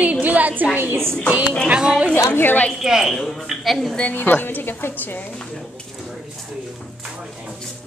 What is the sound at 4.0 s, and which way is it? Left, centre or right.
A woman's voice, left.